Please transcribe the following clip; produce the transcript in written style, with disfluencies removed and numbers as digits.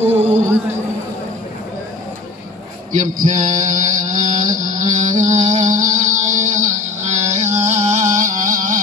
يمتى.